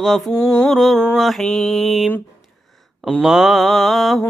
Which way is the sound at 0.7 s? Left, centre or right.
Centre.